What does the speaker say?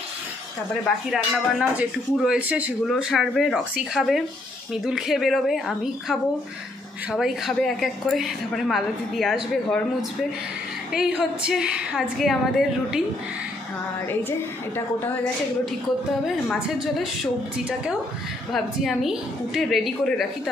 তারপরে বাকি রান্না বান্নাও যেটুকু রয়েছে সেগুলোও সারবে, রক্সি খাবে, মৃদুল খেয়ে বেরোবে, আমি খাবো, সবাই খাবে এক এক করে। তারপরে মালতী দিয়ে আসবে, ঘর মুছবে। এই হচ্ছে আজকে আমাদের রুটিন। আর এই যে এটা কোটা হয়ে গেছে, এগুলো ঠিক করতে হবে। মাছের ঝোলের সবজিটাকেও ভাবছি আমি কুটে রেডি করে রাখি।